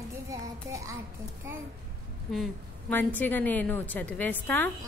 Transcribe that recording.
మంచిగా నేను చదివేస్తా.